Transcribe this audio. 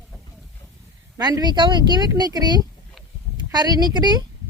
માંડવી કેવીક નીકળી? હારી નીકળી?